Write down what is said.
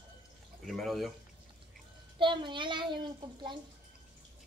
Primero Dios. Pero mañana es mi cumpleaños.